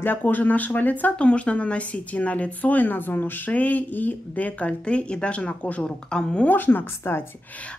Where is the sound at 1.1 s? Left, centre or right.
Left.